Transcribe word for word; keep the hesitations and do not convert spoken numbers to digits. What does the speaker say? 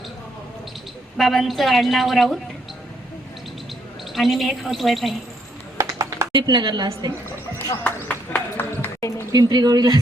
बाबांचं आडनाव राऊत आणि मी एक हाऊसवाईफ आहे. दीपनगरला असते, पिंपरी गवळीला.